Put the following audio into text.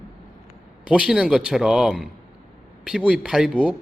보시는 것처럼 PV5